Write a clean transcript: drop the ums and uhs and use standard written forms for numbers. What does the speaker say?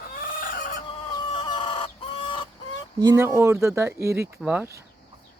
Yine orada da erik var.